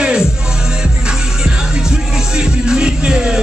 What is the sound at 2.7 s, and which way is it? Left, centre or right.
Music, centre.